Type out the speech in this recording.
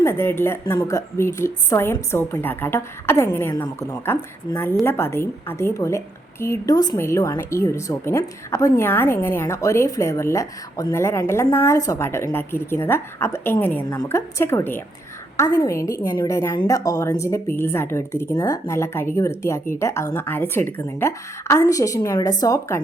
മെത്തേഡിൽ നമുക്ക് വീട്ടിൽ സ്വയം സോപ്പ് ഉണ്ടാക്കാം കേട്ടോ. അതെങ്ങനെയാണെന്ന് നമുക്ക് നോക്കാം. നല്ല പതയും അതേപോലെ കിടു സ്മെല്ലുമാണ് ഈ ഒരു സോപ്പിന്. അപ്പോൾ ഞാൻ എങ്ങനെയാണ് ഒരേ ഫ്ലേവറിൽ ഒന്നല്ല രണ്ടല്ല നാല് സോപ്പായിട്ട് ഉണ്ടാക്കിയിരിക്കുന്നത്. അപ്പോൾ എങ്ങനെയെന്ന് നമുക്ക് ചെക്കൗട്ട് ചെയ്യാം. അതിനുവേണ്ടി ഞാനിവിടെ 2 ഓറഞ്ചിന്റെ പീൽസായിട്ട് എടുത്തിരിക്കുന്നത്. നല്ല കഴുകി വൃത്തിയാക്കിയിട്ട് അതൊന്ന് അരച്ചെടുക്കുന്നുണ്ട്. അതിനുശേഷം ഞാനിവിടെ സോപ്പ്.